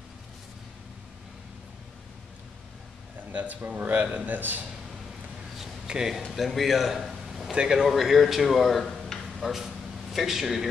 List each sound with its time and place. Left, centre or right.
3.3 s a man's voice: right
5.9 s speech: centre
6.3 s a man's voice: centre
7.2 s a sound: centre
7.9 s speech: centre
9.2 s a sound: centre
10.1 s speech: centre